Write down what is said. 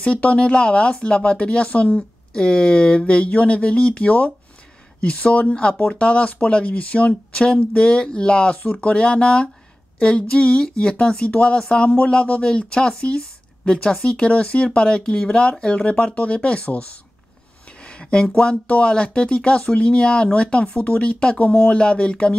Toneladas. Las baterías son de iones de litio y son aportadas por la división CHEM de la surcoreana LG y están situadas a ambos lados del chasis, quiero decir, para equilibrar el reparto de pesos. En cuanto a la estética, su línea no es tan futurista como la del camión.